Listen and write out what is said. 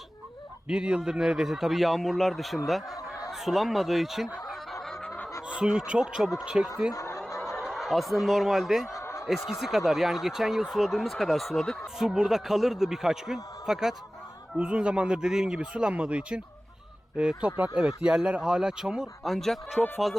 Bir yıldır neredeyse tabii yağmurlar dışında sulanmadığı için suyu çok çabuk çekti. Aslında normalde eskisi kadar, yani geçen yıl suladığımız kadar suladık. Su burada kalırdı birkaç gün. Fakat uzun zamandır dediğim gibi sulanmadığı için toprak, evet, yerler hala çamur ancak çok fazla.